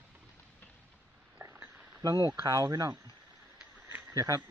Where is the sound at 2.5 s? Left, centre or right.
Right.